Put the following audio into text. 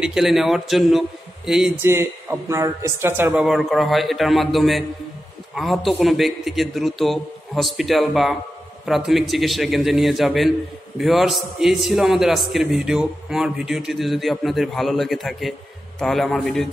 মেডিকেলে নেওয়ার জন্য এই যে আপনার স্ট্রেচার ব্যবহার করা হয়, এটার মাধ্যমে আহত কোনো ব্যক্তিকে দ্রুত হসপিটাল বা প্রাথমিক চিকিৎসা কেন্দ্রে নিয়ে যাবেন। ভিউয়ার্স, এই ছিল আমাদের আজকের ভিডিও। আমার ভিডিওটিতে যদি আপনাদের ভালো লেগে থাকে তাহলে আমার ভিডিও।